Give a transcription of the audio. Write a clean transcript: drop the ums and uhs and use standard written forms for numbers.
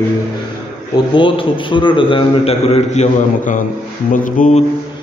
और बहुत खूबसूरत डिज़ाइन में डेकोरेट किया हुआ है मकान, मजबूत।